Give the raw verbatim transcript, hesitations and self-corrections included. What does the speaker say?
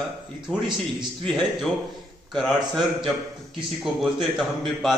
ये थोड़ी सी हिस्ट्री है जो कराड़ सर जब किसी को बोलते हैं तो हम भी बात।